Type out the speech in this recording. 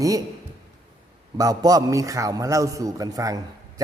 นี้ บ่าวป้อมมีข่าวมาเล่าสู่กันฟัง